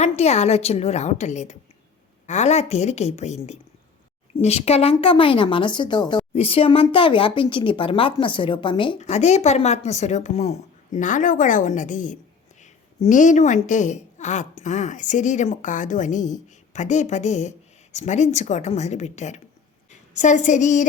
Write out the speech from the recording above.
ఎలాంటి ఆలోచనలు రావటం లేదు. చాలా తేలికైపోయింది. నిష్కలంకమైన మనసుతో విశ్వమంతా వ్యాపించింది పరమాత్మ స్వరూపమే. అదే పరమాత్మ స్వరూపము నాలో కూడా ఉన్నది. నేను అంటే ఆత్మ, శరీరము కాదు అని పదే పదే స్మరించుకోవటం మొదలుపెట్టారు. సశరీర.